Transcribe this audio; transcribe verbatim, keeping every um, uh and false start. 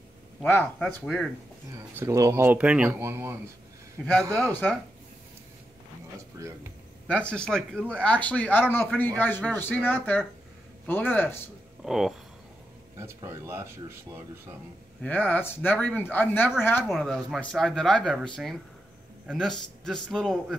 Wow, that's weird. Yeah, it's like a little jalapeno. One ones. You've had those, huh? No, that's pretty ugly. That's just like, actually, I don't know if any of you guys have ever seen out there, but look at this. Oh. That's probably last year's slug or something. Yeah, that's never even, I've never had one of those my side that I've ever seen. And this, this little,